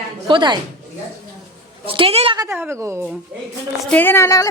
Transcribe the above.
কোথায়? স্টেজে লাগাতে হবে গো, স্টেজে না লাগালে।